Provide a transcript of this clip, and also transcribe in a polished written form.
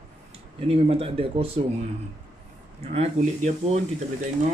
Yang ni memang tak ada, kosong. Ha, kulit dia pun kita boleh tengok.